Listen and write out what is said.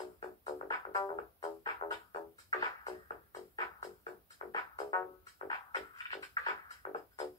(no speech)